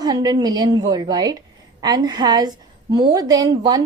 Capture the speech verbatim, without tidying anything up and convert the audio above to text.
hundred million worldwide and has more than one.